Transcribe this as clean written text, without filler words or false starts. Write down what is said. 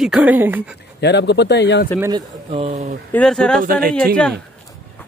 खड़े हैं। यार आपको पता है यहाँ से मैंने इधर से रास्ता नहीं है क्या?